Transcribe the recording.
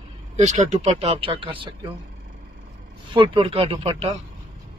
इसका दुपट्टा आप चेक कर सकते हो, फुल प्योर का दुपट्टा।